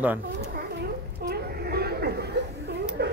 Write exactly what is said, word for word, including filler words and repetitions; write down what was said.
On.